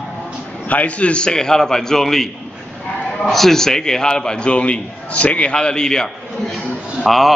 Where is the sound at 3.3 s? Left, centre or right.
Centre.